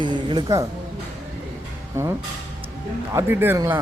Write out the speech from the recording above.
இழுக்கா? பார்த்துக்கிட்டே இருங்களேன்.